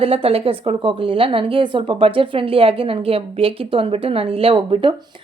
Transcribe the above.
ಅದೆಲ್ಲ ತಲೆ ಕೆಡ್ಸ್ಕೊಳಕ್ಕೆ ಹೋಗಲಿಲ್ಲ. ನನಗೆ ಸ್ವಲ್ಪ ಬಜೆಟ್ ಫ್ರೆಂಡ್ಲಿ ಆಗಿ ನನಗೆ ಬೇಕಿತ್ತು ಅಂದ್ಬಿಟ್ಟು ನಾನು ಇಲ್ಲೇ ಹೋಗ್ಬಿಟ್ಟು.